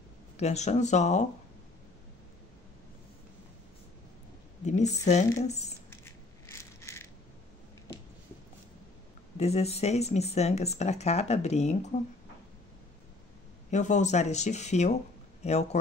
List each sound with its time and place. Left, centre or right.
0.4 s speech: left
4.6 s a woman's voice: left
5.9 s coin: centre
9.4 s speech: left
13.7 s speech: left